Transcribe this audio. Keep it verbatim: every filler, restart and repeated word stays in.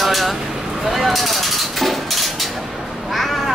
有有。有了有了有了。哇！